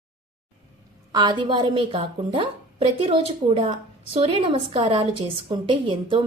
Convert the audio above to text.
ఆదివారమే కాకుండా ప్రతిరోజు కూడా సూర్య నమస్కారాలు చేసుకుంటే ఎంతో.